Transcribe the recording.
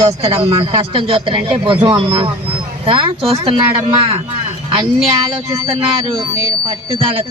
చూస్తాడమ్మా. కష్టం చూస్తాడంటే భుజం అమ్మా చూస్తున్నాడమ్మా. అన్ని ఆలోచిస్తున్నారు. మీరు పట్టుదల.